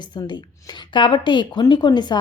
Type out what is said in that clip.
కాబట్టి కొన్ని కొన్నిసార్లు.